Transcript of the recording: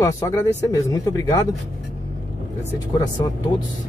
Só agradecer mesmo. Muito obrigado. Agradecer de coração a todos.